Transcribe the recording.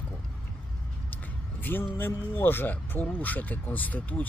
Він не може порушити Конституцію.